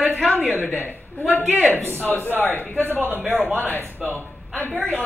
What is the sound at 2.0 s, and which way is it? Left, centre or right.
Speech, left.